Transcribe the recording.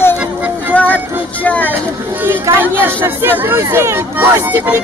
Отмечаем. И, конечно, всех друзей в гости.